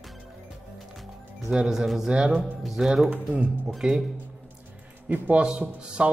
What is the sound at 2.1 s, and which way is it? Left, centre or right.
Speech, centre.